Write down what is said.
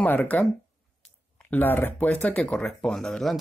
Marca la respuesta que corresponda, ¿verdad?